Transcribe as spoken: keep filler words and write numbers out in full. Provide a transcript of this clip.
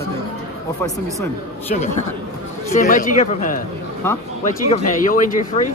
Or fight Slimmy Slim. Sugar. Sim, where do you go from here? Huh? Where do you go from here? You're injury free?